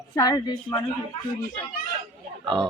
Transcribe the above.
শারীরিক মানসিক দুই। ও।